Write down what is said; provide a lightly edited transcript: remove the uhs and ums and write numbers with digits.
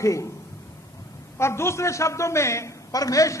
King. और दूसरे शब्दों में परमेश्वर।